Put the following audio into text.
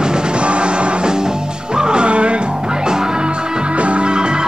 Hi.